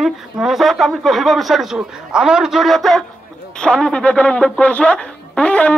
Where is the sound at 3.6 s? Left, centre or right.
Centre.